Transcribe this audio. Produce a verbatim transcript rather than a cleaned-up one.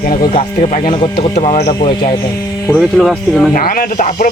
পায়খানা করে গাছ থেকে পায়খানা করতে করতে বাবাটা পড়েছে একদম। পড়ে গেছিল গাছ থেকে না? না না, এটা তারপরে।